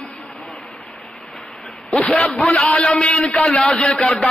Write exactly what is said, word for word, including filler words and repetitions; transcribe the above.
उस रब्बुल आलमीन का नाजिल करदा।